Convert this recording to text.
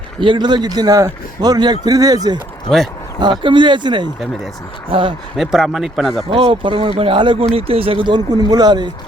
एक डझन घेतली ना, वरून एक फ्री द्यायचे. होय. हा, कमी द्यायचं नाही. कमी द्यायचं. हा. म्हणजे प्रामाणिकपणा जपायचा. हो, परमाणपणे आलं कोणी ते सगळं, दोन कोणी मुलं आले.